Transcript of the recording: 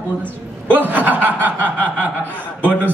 Bonus. Wah, bonus.